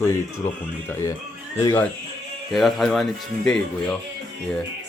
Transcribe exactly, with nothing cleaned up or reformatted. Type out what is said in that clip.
저희 주로 봅니다. 예. 여기가 제가 사용하는 침대이고요. 예.